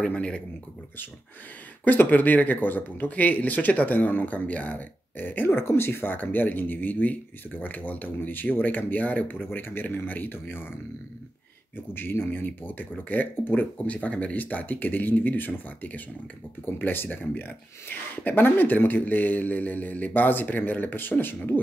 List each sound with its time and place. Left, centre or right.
0.0 s speech: left
1.9 s speech: left
5.7 s speech: left
6.1 s speech: left
11.7 s speech: left